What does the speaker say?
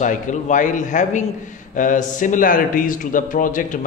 Cycle, while having similarities to the project